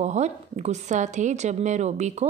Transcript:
बहुत गुस्सा थे जब मैं रोबी को।